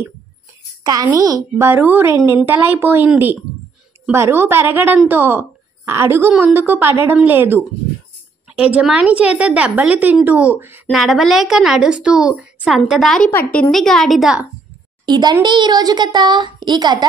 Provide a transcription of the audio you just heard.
కానీ బరువు రెండింతలైపోయింది. బరువు పెరగడంతో అడుగు ముందుకు పడడం లేదు. యజమాని చేత దెబ్బలు తింటూ నడవలేక నడుస్తూ సంతదారి పట్టింది గాడిద. ఇదండి ఈరోజు కథ. ఈ కథ.